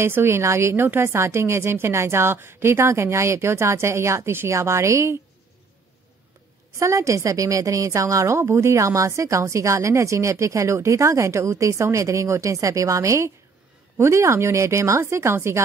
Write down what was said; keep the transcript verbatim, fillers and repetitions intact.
စိုးရိမ်လာ၍နှုတ်ထွက်စာတင်ခဲ့ခြင်းဖြစ်နိုင်ကြောင်းဒေသခံများရဲ့ပြောကြားချက်အရသိရှိရပါသည်။ဆက်လက်တင်ဆက်ပေးမယ့်သတင်းအကြောင်းကတော့ဘူးသီးတောင်မှာစစ်ကောင်စီကလက်နက်ကြီးနဲ့ပစ်ခတ်လို့ဒေသခံတအုပ်သေဆုံးတဲ့သတင်းကိုတင်ဆက်ပေးပါမယ်။ဘူးသီးတောင်မြို့နယ်အတွင်းမှာစစ်ကောင်စီက